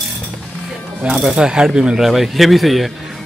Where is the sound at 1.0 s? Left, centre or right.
Centre.